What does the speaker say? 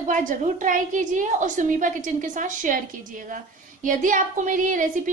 बार ज़रूर ट्राई कीजिए और सुमीपा किचन के साथ शेयर कीजिएगा। यदि आपको मेरी ये रेसिपी